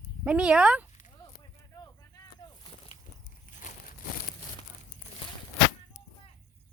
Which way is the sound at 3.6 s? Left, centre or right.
Left.